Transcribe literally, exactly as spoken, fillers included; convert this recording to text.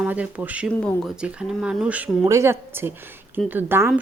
আমাদের পশ্চিমবঙ্গ, যেখানে মানুষ মরে যাচ্ছে কিন্তু দাম।